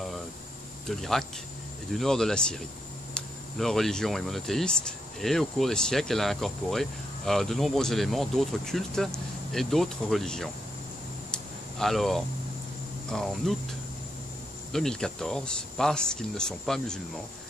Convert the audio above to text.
de l'Irak et du nord de la Syrie. Leur religion est monothéiste et au cours des siècles, elle a incorporé de nombreux éléments d'autres cultes et d'autres religions. Alors, en août 2014, parce qu'ils ne sont pas musulmans,